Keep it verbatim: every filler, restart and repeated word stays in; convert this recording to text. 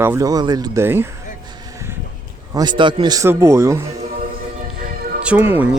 Травлювали людей. Ось так між собою. Чому ні?